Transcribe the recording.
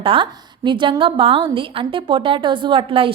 నిజంగా బాగుంది. అంటే పొటాటోస్ అట్లా.